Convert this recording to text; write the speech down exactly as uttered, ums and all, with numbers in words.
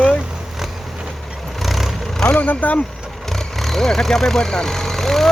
ย เอาลงต่ำๆ เออขันจะเอาไปเบิดนั่นเอ